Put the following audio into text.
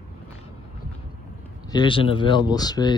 Here's an available space.